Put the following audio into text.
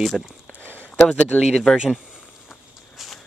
But that was the deleted version.